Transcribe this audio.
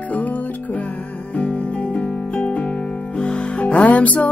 Could cry. I'm so